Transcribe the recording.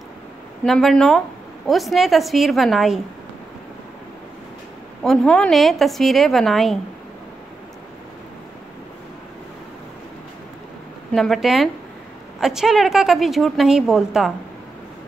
Number 9, उसने तस्वीर बनाई। उन्होंने तस्वीरें बनाई। नंबर 10, अच्छा लड़का कभी झूठ नहीं बोलता।